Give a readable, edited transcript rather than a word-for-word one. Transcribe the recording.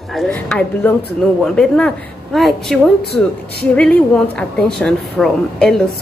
I belong to no one. But now, like, she really wants attention from Eloswag.